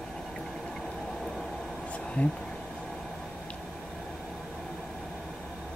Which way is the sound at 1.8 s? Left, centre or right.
Left.